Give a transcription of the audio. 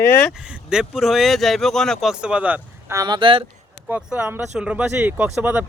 দেবপুর হয়ে যাইব কোন কক্সবাজার। আমাদের আমরা সুন্দরবাসী কক্সবাজার।